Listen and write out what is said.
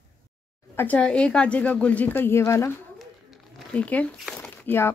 अच्छा, एक आ जाएगा गुलजी का ये वाला, ठीक है, या।